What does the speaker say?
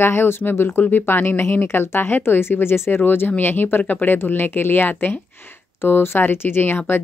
है, उसमें बिल्कुल भी पानी नहीं निकलता है, तो इसी वजह से रोज़ हम यहीं पर कपड़े धुलने के लिए आते हैं। तो सारी चीज़ें यहाँ पर।